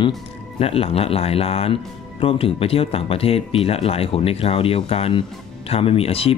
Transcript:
และหลังละหลายล้าน รวมถึงไปเที่ยวต่างประเทศปีละหลายหนในคราวเดียวกัน ถ้าไม่มีอาชีพ